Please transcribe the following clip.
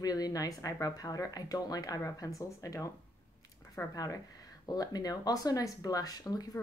Really nice eyebrow powder. I don't like eyebrow pencils. I don't prefer powder. Let me know. Also, nice blush. I'm looking for